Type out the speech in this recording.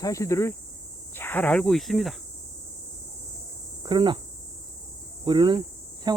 사실들을 잘 알고 있습니다. 그러나 우리는